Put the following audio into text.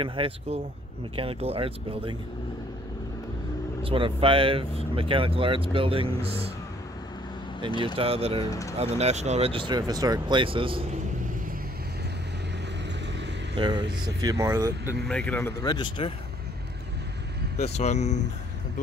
High School Mechanical Arts Building. It's one of 5 mechanical arts buildings in Utah that are on the National Register of Historic Places. There was a few more that didn't make it onto the register. This one, I